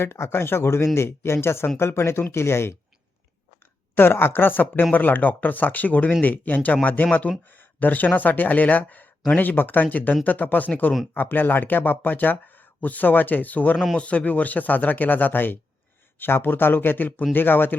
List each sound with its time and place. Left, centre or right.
0.0 s speech: left
3.9 s speech: left